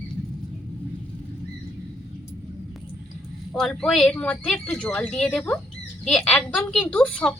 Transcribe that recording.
অল্প এর মধ্যে একটু জল দিয়ে দেব, দিয়ে একদম কিন্তু শক্ত।